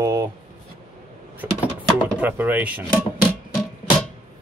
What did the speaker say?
For food preparation.